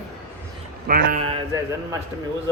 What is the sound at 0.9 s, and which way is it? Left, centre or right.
Speech, right.